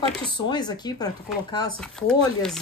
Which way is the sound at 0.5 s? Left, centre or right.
Centre.